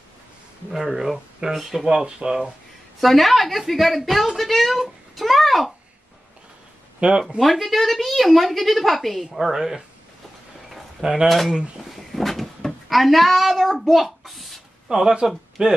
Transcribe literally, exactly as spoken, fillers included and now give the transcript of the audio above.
There we go. There's the wild style. So now I guess we got a build to do tomorrow. Yep. One can do the bee and one can do the puppy. All right. And then... Another box. Oh, that's a bit.